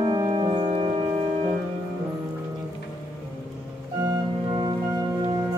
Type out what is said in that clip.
(no speech)